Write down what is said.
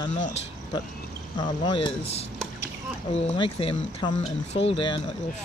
Are not, but are liars. I will make them come and fall down at your